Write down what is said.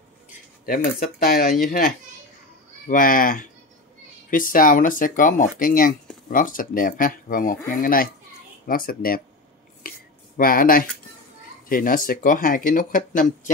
Để mình xách tay lại như thế này. Và phía sau nó sẽ có một cái ngăn lót sạch đẹp ha, và một ngăn ở đây lót sạch đẹp. Và ở đây thì nó sẽ có hai cái nút hít 500.